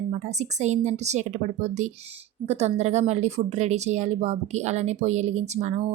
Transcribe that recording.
అనమాట. 6 అయ్యిందంటే చీకటి పడిపోద్ది. ఇంకా తొందరగా మళ్ళీ ఫుడ్ రెడీ చేయాలి బాబుకి. అలానే పొయ్యి వెలిగించి మనం.